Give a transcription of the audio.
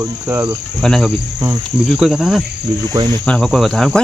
કરા દો. કરી નાખ્યો. બીજું કોઈ કહેતા નથી? બીજું કોઈ નહીં. મને હવે કોઈ વધારે કોઈ.